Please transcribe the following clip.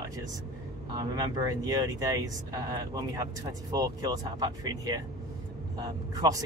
Chargers. I remember in the early days when we had a 24 kilowatt hour battery in here, crossing.